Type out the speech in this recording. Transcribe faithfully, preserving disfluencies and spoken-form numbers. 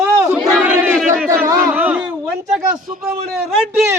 ಈ ವಂಚಕ ಸುಬ್ರಹ್ಮಣ್ಯ ರೆಡ್ಡಿ.